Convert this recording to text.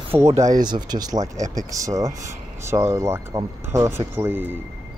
4 days of just like epic surf. So like I'm perfectly